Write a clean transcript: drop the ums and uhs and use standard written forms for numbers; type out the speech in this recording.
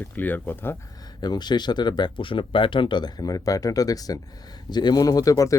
Clear কথা। এবং সেই সাথে এটা ব্যাক পোর্শনের প্যাটার্নটা দেখেন, মানে প্যাটার্নটা দেখছেন যে এমনও হতে পারতো।